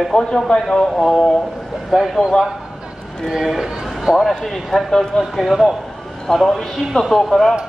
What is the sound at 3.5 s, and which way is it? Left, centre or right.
Speech, centre.